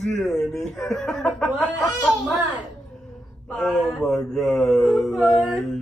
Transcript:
Year, What month? Oh my God.